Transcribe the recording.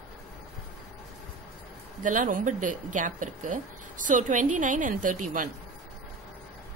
இதெல்லாம் ரொம்ப கேப் இருக்கு. So 29 and 31.